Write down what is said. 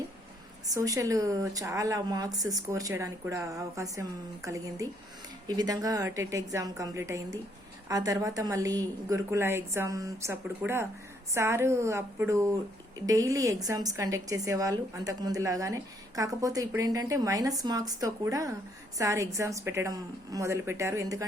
Social చాలా marks score చేయడానికి కూడా అవకాశం కలిగింది. ఈ విధంగా TET exam complete అయింది. ఆ తర్వాత మళ్ళీ గురుకుల ఎగ్జామ్స్ అప్పుడు కూడా సారు అప్పుడు daily exams conduct చేసేవాళ్ళు అంతకుముందు లాగానే. కాకపోతే ఇప్పుడు ఏంటంటే మైనస్ మార్క్స్తో కూడా సార్ ఎగ్జామ్స్ పెట్టడం మొదలుపెట్టారు. ఎందుకంటే